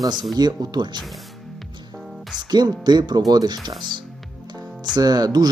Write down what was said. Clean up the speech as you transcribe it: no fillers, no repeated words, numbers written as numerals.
На своє оточення. З ким ти проводиш час? Це дуже